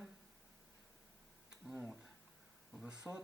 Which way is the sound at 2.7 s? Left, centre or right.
Centre.